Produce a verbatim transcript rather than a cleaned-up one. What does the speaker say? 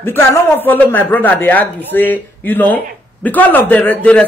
Because I no wan follow my brother dey argue say, you know, because of the the.